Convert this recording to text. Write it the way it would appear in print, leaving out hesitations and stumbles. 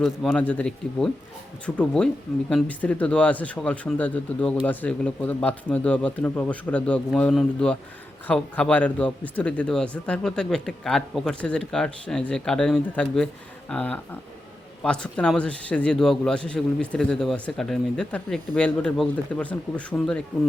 মোনাজাতের একটি বই, ছোটো বই, এখানে বিস্তারিত দোয়া আছে। সকাল সন্ধ্যা যত দোয়াগুলো আছে এগুলো বাথরুমে দোয়া, বাথরুমে প্রবেশ করা দোয়া, ঘুমানোর দোয়া, খাবারের দোয়া বিস্তারিত দেওয়া আছে। তারপর থাকবে একটা কার্ড, পকেট সাইজের কার্ড, যে কার্ডের মধ্যে থাকবে পাঁচ ওয়াক্ত নামাজের শেষে যে দোয়াগুলো আছে সেগুলো বিস্তারিত দেওয়া আছে কার্ডের মধ্যে। তারপরে একটা বেলবটের বক্স দেখতে পাচ্ছেন, খুবই সুন্দর একটু।